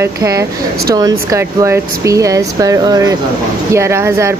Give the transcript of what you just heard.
है, stones cut works भी है इस पर और 11,000।